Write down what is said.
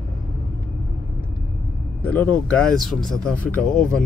A lot of guys from South Africa over.